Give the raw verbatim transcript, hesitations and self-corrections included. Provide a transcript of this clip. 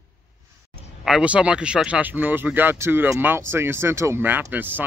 All right, what's up, my construction entrepreneurs? We got to the Mount San Jacinto Math and Science.